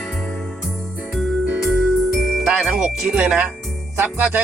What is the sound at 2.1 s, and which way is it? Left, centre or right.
Music, centre.